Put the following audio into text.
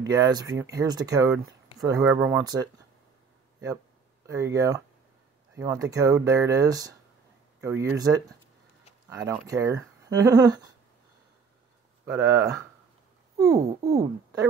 Guys, here's the code for whoever wants it. Yep, there you go. If you want the code, there it is. Go use it. I don't care. But, ooh, there.